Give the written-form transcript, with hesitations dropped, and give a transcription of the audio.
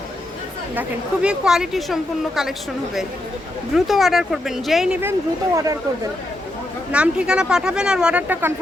দেখেন, খুবই কোয়ালিটি সম্পূর্ণ কালেকশন হবে। দ্রুত অর্ডার করবেন, যেই নেবেন দ্রুত অর্ডার করবেন, নাম ঠিকানা পাঠাবেন আর অর্ডারটা কনফার্ম।